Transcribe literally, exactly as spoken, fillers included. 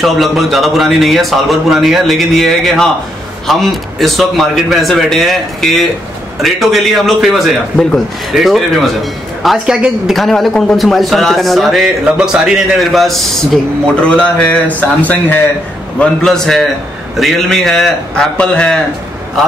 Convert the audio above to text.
Shop लगभग ज़्यादा पुरानी नहीं है, साल भर पुरानी है, लेकिन ये है कि हाँ, हम इस वक्त मार्केट में ऐसे बैठे हैं कि रेटों के लिए हम लोग फेमस है यहाँ। बिल्कुल, रेट के लिए फेमस है। आज क्या क्या दिखाने वाले, कौन कौन से मोबाइल फोन दिखाने वाले? सारे लगभग सारी रेंज है मेरे पास। मोटोरोला है, सैमसंग है, वन प्लस है, रियलमी है, एप्पल है।